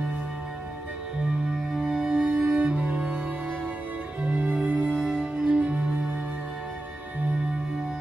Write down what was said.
(no speech)